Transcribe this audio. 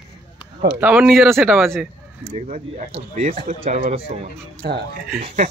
তো আমার নিজেরও সেট আছে। দেখতে পাচ্ছি একটা বেশ তো 4 বারের সমান। হ্যাঁ।